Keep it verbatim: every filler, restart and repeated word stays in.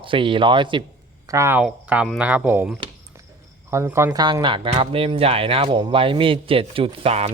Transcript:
สี่ร้อยสิบเก้า กรัมนะครับผม ค่อนค่อนข้างหนักนะครับ เล่มใหญ่นะครับผมใบมีด เจ็ดจุดสาม